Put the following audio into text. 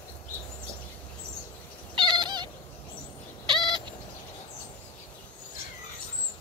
(no speech)